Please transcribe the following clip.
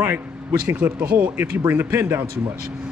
Right, which can clip the hole if you bring the pin down too much.